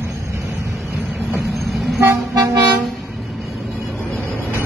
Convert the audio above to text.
(no speech)